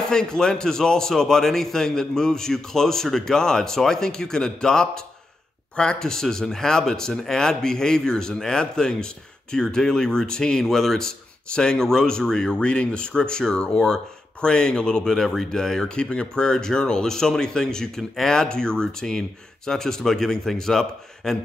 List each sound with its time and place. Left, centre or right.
0.1 s speech: centre
15.1 s speech: centre